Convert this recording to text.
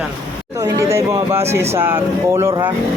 Ito, hindi tayo bumabase sa color ha.